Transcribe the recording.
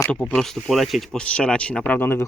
To po prostu polecieć, postrzelać. Naprawdę one